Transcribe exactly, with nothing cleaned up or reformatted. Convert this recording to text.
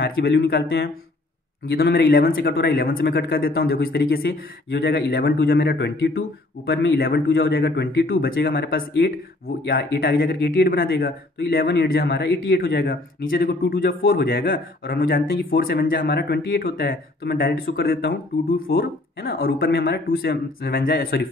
Are की value निकालते हैं। ये दोनों मेरा इलेवन से कट हो रहा है, इलेवन से मैं कट कर देता हूँ। देखो इस तरीके से ये हो जाएगा इलेवन टू जा मेरा ट्वेंटी टू, ऊपर में इलेवन टू जा हो जाएगा ट्वेंटी टू, बचेगा हमारे पास एट, वो या एट आगे जाकर के एटी एट बना देगा, तो इलेवन एट जा हमारा एटी एट हो जाएगा। नीचे देखो टू टू जा फोर हो जाएगा, और हम लोग जानते हैं कि फोर सेवन जा हमारा ट्वेंटी एट होता है, तो मैं डायरेक्ट इसको कर देता हूँ to to four, है ना, और ऊपर में हमारा टू सेवन जा सॉरी।